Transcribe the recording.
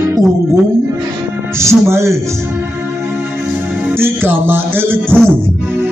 Ungumshumayeli, igama elikhulu.